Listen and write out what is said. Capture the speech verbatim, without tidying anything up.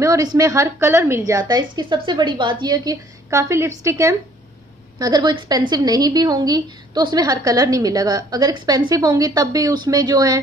और इसमें हर कलर मिल जाता है। इसकी सबसे बड़ी बात यह है कि काफ़ी लिपस्टिक है, अगर वो एक्सपेंसिव नहीं भी होंगी तो उसमें हर कलर नहीं मिलेगा, अगर एक्सपेंसिव होंगी तब भी उसमें जो है।